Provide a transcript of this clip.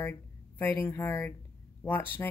Fighting hard. Watch Night.